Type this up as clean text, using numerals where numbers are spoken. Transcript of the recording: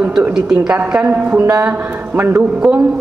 Untuk ditingkatkan guna mendukung.